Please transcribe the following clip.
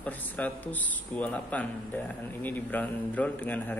Per 128 dan ini dibanderol dengan harga.